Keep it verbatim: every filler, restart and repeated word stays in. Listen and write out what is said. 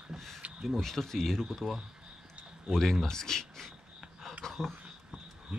でも一つ言えることは、おでんが好き。